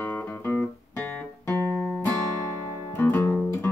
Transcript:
(no speech)